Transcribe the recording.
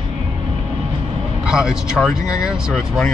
It's charging, I guess, or it's running.